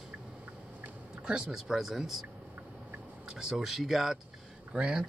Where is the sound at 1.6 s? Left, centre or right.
Centre.